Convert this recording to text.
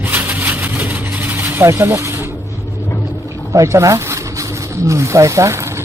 ปล่อยซะลูก ปล่อยซะนะ ปล่อยซะ